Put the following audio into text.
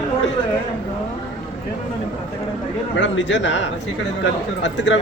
Madam, ನಿಜನಾ? 10 gram.